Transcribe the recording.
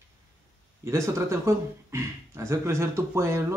Y de eso trata el juego, hacer crecer tu pueblo.